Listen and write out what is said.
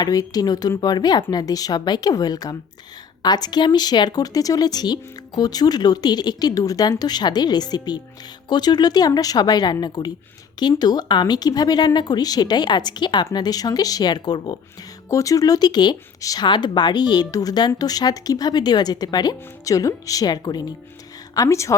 আরও একটি নতুন পর্বে আপনাদের সবাইকে welcome. আজকে আমি শেয়ার করতে চলেছি কচুর লতির একটি দুর্দান্ত স্বাদের রেসিপি। কচুর লতি আমরা সবাই রান্না করি, কিন্তু আমি কিভাবে রান্না করি সেটাই আজকে আপনাদের সঙ্গে শেয়ার করব। কচুর লতিকে স্বাদ বাড়িয়ে দুর্দান্ত স্বাদ কিভাবে দেওয়া যেতে পারে চলুন শেয়ার করে নিই। আমি 6